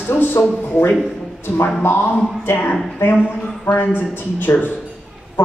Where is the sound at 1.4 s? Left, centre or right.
Left.